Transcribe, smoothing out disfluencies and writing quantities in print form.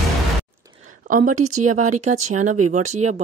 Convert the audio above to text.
अम्बटी चियाबारीका 96 वर्षीय।